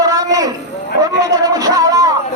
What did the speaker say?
దూరాన్ని 9 నిమిషాల.